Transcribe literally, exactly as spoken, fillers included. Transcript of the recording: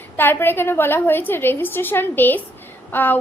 তারপর এখানে বলা হয়েছে রেজিস্ট্রেশন ডেস্ক।